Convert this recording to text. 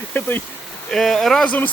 Разом з